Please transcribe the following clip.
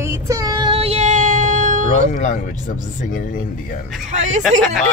To you. Wrong language. I was singing in Indian. How you singing in